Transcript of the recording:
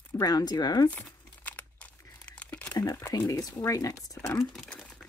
RounDuos. End up putting these right next to them.